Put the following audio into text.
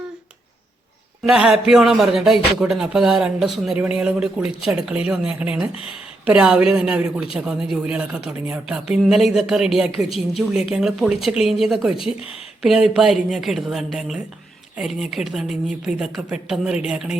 Happy Onam പറഞ്ഞിട്ടാ ഇച്ചുക്കൂട്ടൻ. അപ്പോൾ ആ രണ്ട് സുന്ദരിമണികളും കൂടി കുളിച്ച് അടുക്കളയിൽ വന്നേക്കണേണ്. ഇപ്പോൾ രാവിലെ തന്നെ അവർ കുളിച്ചൊക്കെ വന്ന് ജോലികളൊക്കെ തുടങ്ങി കേട്ടോ. അപ്പോൾ ഇന്നലെ ഇതൊക്കെ റെഡിയാക്കി വെച്ച് ഇഞ്ചി ഉള്ളിയൊക്കെ ഞങ്ങൾ പൊളിച്ച് ക്ലീൻ ചെയ്തൊക്കെ വെച്ച് പിന്നെ അതിപ്പോൾ അരിഞ്ഞൊക്കെ എടുത്തതുണ്ട്. ഞങ്ങൾ അരിഞ്ഞൊക്കെ എടുത്തുകൊണ്ട് ഇനിയിപ്പോൾ ഇതൊക്കെ പെട്ടെന്ന് റെഡിയാക്കണം.